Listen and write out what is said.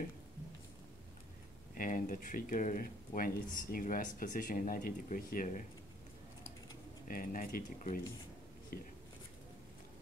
And the trigger, when it's in rest position, 90 degree here and 90 degree here.